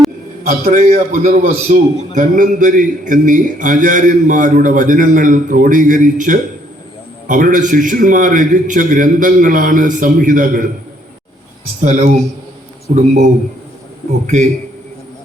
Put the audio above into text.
അത്രേയ, പുനർവസു, ധന്വന്തരി എന്നീ ആചാര്യന്മാരുടെ വചനങ്ങൾ ക്രോഡീകരിച്ച് അവരുടെ ശിഷ്യന്മാർ രചിച്ച ഗ്രന്ഥങ്ങളാണ് സംഹിതകൾ. സ്ഥലവും കുടുംബവും ഒക്കെ.